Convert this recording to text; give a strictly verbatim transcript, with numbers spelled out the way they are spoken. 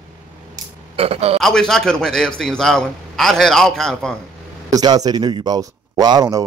I wish I could have went to Epstein's Island. I'd had all kind of fun. This guy said he knew you, boss. Well, I don't know.